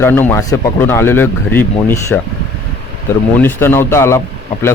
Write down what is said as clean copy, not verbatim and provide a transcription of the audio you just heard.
मित्रांनो, मासे पकडून आलेलो आहे घरी मोनिशच्या. तर मोनिश तर नव्हता आला आपल्या.